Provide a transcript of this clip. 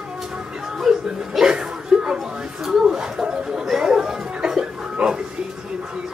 Hey, baby. I didn't see you. Oh.